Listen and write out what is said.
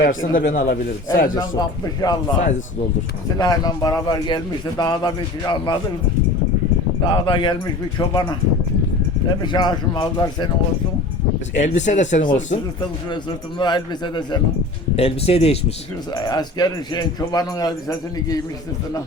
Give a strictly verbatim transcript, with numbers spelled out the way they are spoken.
Koyarsan da ben alabilirim. Sadece Elinden su. kapmış ya Allah. Sadece su doldur. Silahla beraber gelmişti. Dağda bir şey anladı. Dağda gelmiş bir çobana. Demiş ha şu mavzar senin olsun. Elbise de senin olsun. Sırtım, sırtımda elbise de senin. Elbise değişmiş. Şu askerin şeyin çobanın elbisesini giymiş sırtına.